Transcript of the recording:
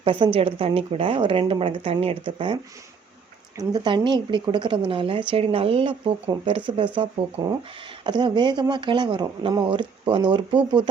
பிசைஞ்சு எடுத்த தண்ணி கூட ஒரு 2 மடங்கு தண்ணி எடுத்துப்பேன். இந்த தண்ணி இப்படி கொடுக்கறதுனால செடி நல்லா பூக்கும், பெருசு பெருசாக பூக்கும். அதுக்காக வேகமாக கிளை வரும். நம்ம அந்த ஒரு பூ பூத்தா.